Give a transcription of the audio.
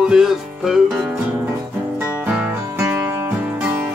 This poo.